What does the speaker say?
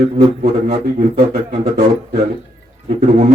చేతులు కాదు, ఇన్ఫ్రాస్ట్రక్చర్ అంతా డెవలప్ చేయాలి. ఇక్కడ ఉన్న.